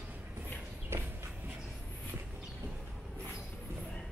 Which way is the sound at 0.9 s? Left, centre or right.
Right.